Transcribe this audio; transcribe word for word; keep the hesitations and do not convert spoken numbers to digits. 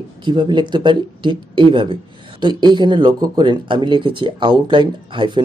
কিভাবে লিখতে পারি? ঠিক এইভাবে। তো এইখানে লক্ষ্য করেন আমি লিখেছি আউটলাইন হাইফেন।